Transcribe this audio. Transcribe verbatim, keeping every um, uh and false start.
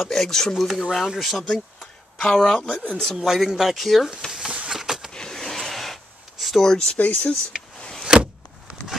Eggs from moving around or something. Power outlet and some lighting back here. Storage spaces.